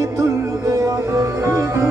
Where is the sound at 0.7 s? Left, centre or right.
Right.